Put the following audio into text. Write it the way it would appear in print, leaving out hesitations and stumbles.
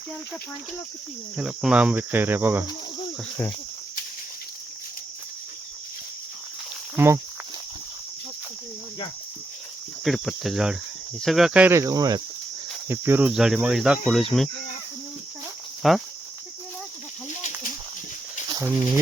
ह्याला पण आंबे काय रे बघा कसं आहे. मग कडीपत्त्या झाड हे सगळं काय रे उन्हाळ्यात. हे पेरूच झाड आहे, मग दाखवलंच मी. हा, आणि.